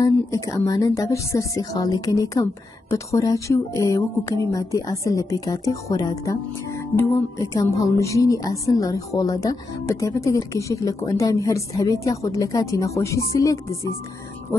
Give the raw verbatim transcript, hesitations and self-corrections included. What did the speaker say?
کە ئەمانەن دابەش سەر سێ خاڵێکەن. یەکەم، بەدخۆراکی و وەکو کەمی مادەی ئاسن لە پێکهاتەی خۆراکدا. دووەم، کەم هەڵمژینی ئاسن لە ڕیخۆڵەدا، بە تایبەت ئەگەر کێشێک لە کۆئەندامی هەرس هەبێت یاخود لە کاتی نەخۆشی celiac disease. و.